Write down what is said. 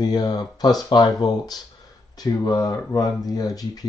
The plus 5 volts to run the GPS.